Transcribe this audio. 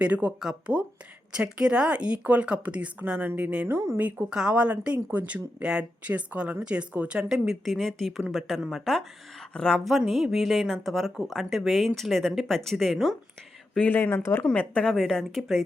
పెరుగు ఒక కప్పు, చక్కెర ఈక్వల్ కప్పు తీసుకున్నానండి నేను. మీకు కావాలంటే ఇంకొంచెం యాడ్ చేసుకోవాలన్నా చేసుకోవచ్చు, అంటే మీరు తినే తీపుని బట్టి అనమాట. రవ్వని వీలైనంత వరకు, అంటే వేయించలేదండి, పచ్చిదేను, వీలైనంత వరకు మెత్తగా వేయడానికి.